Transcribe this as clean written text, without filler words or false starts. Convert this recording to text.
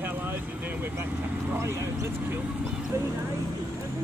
Hellos, and now we're back to rightio, let's kill. Been ages, hasn't